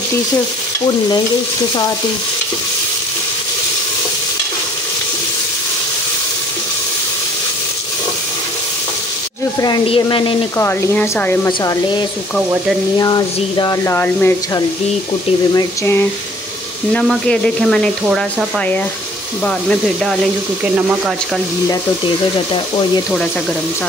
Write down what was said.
से भून लेंगे इसके साथ ही। जी फ्रेंड, ये मैंने निकाल लिए हैं सारे मसाले, सूखा हुआ धनिया, ज़ीरा, लाल मिर्च, हल्दी, कुटी हुई मिर्चें, नमक ये देखें मैंने थोड़ा सा पाया है, बाद में फिर डालेंगे क्योंकि नमक आजकल गीला तो तेज़ हो जाता है। और ये थोड़ा सा गरम मसाला।